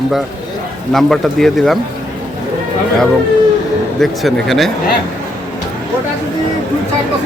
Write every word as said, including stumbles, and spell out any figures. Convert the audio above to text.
আমরা নাম্বারটা দিয়ে দিলাম এবং দেখছেন এখানে। ওটা যদি দুই চার।